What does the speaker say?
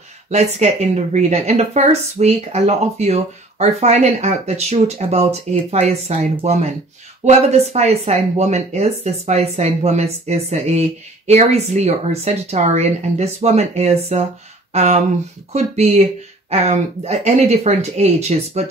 Let's get in the reading. In the first week, a lot of you are finding out the truth about a fire sign woman. Whoever this fire sign woman is, this fire sign woman is a Aries, Leo, or Sagittarian, and this woman is could be any different ages, but